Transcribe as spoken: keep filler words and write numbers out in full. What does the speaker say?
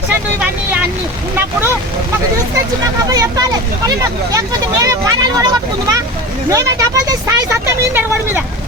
ఇవన్నీ అన్ని ఉన్నప్పుడు మాకు తీసుకొచ్చి మాకు అబ్బాయి చెప్పాలి. మళ్ళీ మాకు లేకపోతే మేమే ప్రాణాలు కూడా కొట్టుకుందామా? మేమే డబ్బులు తెచ్చి సాయి సత్యం మీద రోడ్డు మీద.